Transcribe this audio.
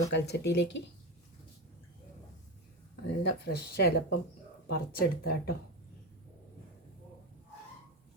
കൽച്ചട്ടിയിലേക്ക് നല്ല ഫ്രഷ് ഇലപ്പം പറിച്ചെടുത്താട്ടോ.